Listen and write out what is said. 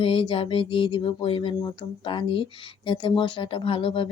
হয়ে যাবে, দিয়ে দিব পরিমাণ মতন পানি, যাতে মশলাটা ভালোভাবে।